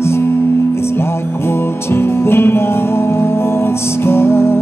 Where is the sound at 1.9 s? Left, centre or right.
Left.